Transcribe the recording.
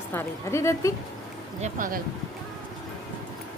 तारीख हदी देती। जय पागल।